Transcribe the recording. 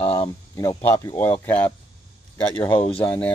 You know, pop your oil cap, got your hose on there.